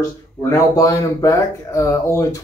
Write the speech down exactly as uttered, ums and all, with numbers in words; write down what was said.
We're now buying them back, uh, only.